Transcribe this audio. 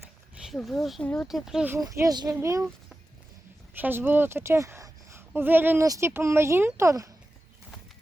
Все, просто лютий прыжок я зробив. Зараз було таке уверенность, типу Маїнтор.